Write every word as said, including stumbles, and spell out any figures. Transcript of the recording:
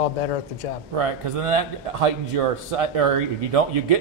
All better at the job. Right, because then that heightens your, or you don't, you get.